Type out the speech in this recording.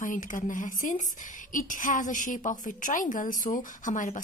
Find करना है। Since it has a shape of a triangle, so हमारे पास।